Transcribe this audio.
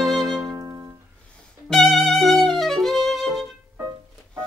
(no speech)